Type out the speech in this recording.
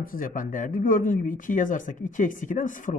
Yapan değerdi. Gördüğünüz gibi 2 yazarsak 2 eksi 2'den 0.